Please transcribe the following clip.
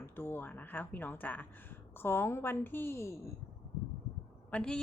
ตัวนะคะ พี่น้องจ๋าของวันที่